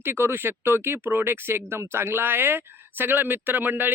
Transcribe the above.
करू शकतो की प्रोडक्ट्स एकदम चांगला आहे. सगळं मित्रमंडळी.